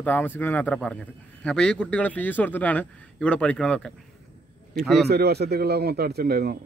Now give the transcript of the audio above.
താമസിക്കണമെന്ന് അത്ര പറഞ്ഞത്. അപ്പോൾ ഈ കുട്ടികൾ ഫീസ് കൊടുത്തിട്ടാണ് ഇവിടെ പഠിക്കണതൊക്കെ. ഈ ഫീസ് ഒരു വർഷത്തേക്കുള്ള മൊത്തം അടച്ചിട്ടുണ്ടായിരുന്നു.